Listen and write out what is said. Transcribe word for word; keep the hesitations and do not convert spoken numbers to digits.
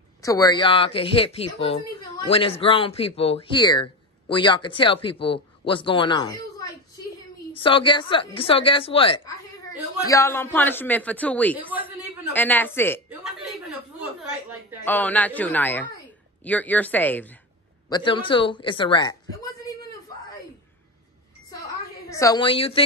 To where y'all can hit people when it's grown people here, when y'all can tell people what's going on. It was like she hit me. So guess so guess what? I hit her. Y'all on punishment for two weeks. It wasn't even a and that's it. It wasn't even a full fight like that. Oh, not you, Naya. You're you're saved. But them two, it's a wrap. It wasn't even a fight. So I hit her. So when you think.